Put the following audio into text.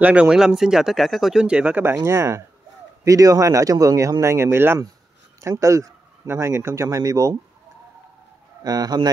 Lan Rừng Nguyễn Lâm xin chào tất cả các cô chú anh chị và các bạn nha. Video hoa nở trong vườn ngày hôm nay ngày 15 tháng 4 năm 2024. Hôm nay.